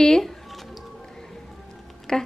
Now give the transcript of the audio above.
Acá.